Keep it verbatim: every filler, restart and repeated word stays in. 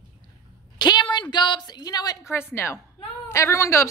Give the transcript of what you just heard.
Cameron, go up. You know what, Chris? No. No. Everyone go upstairs.